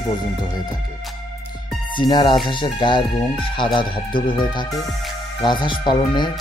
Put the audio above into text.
পর্যন্ত হয়ে থাকে। চীনা রাজহাঁসের গায়ের রং সাদা ধবধবে হয়ে থাকে। রাজহাঁস পালনে।